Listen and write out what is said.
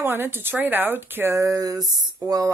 I wanted to try it out because, well,